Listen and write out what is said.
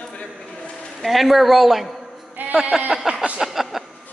And we're rolling. And action.